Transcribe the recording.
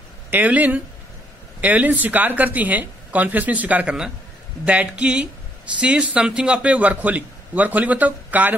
Evelyn स्वीकार करती हैं, कॉन्फेस में स्वीकार करना, दैट की she is something of a workaholic. Workaholic मतलब